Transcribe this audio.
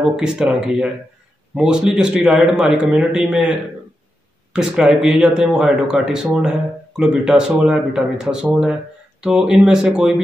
वो किस तरह की है। मोस्टली जो स्टीरॉयड हमारी कम्युनिटी में प्रिस्क्राइब किए जाते हैं वो हाइड्रोकार्टिसोन है, क्लोबेटासोल है, बीटामिथासोन है। तो इनमें से कोई भी।